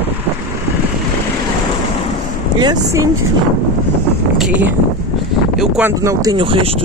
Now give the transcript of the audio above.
É assim que eu, quando não tenho resto.